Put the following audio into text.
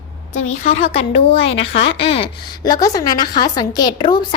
จะมีค่าเท่ากันด้วยนะคะแล้วก็จากนั้นนะคะสังเกตรูป